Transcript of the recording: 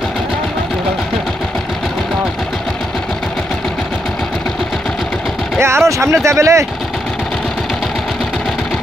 এ আরো সামনে যাবে।